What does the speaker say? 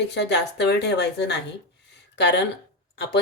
पेक्षा जास्त वेळ ठेवायचं नाही, कारण आपण.